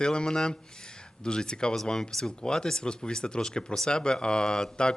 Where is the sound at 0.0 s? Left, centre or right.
Left.